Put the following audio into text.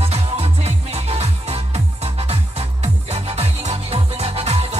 Come and take me. Got me waiting, got me hoping that the night.